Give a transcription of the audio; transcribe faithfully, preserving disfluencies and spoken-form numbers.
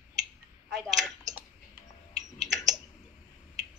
I died.